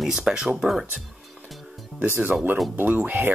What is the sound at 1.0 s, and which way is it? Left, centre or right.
Music, centre.